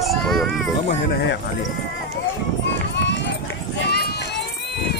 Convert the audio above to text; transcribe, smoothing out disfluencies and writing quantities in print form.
الصغير اللي باين. ماما هنا هي عليها.